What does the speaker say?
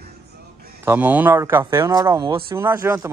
Toma um na hora do café, um na hora do almoço e um na janta.